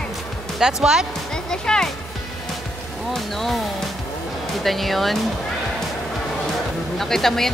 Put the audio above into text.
That's what? That's the shark. Oh no. Kita niyo yun? Nakita mo yun?